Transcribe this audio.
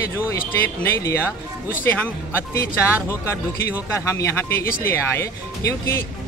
जो स्टेप नहीं लिया उससे हम अत्याचार होकर दुखी होकर हम यहाँ पे इसलिए आए क्योंकि।